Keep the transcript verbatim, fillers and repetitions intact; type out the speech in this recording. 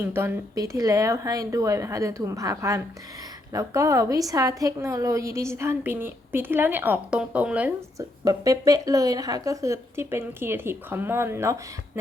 ตอนปีที่แล้วให้ด้วยนะคะเดือนกุมภาพันธ์ แล้วก็วิชาเทคโนโลยีดิจิทัลปีนี้ปีที่แล้วเนี่ยออกตรงๆเลยแบบเป๊ะๆเลยนะคะ ก็คือที่เป็น Creative Commons เนาะ